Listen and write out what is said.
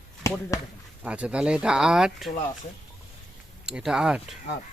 বডিটা দেখেন। আচ্ছা, তাহলে এটা 8। তোলা আছে। এটা 8। 8।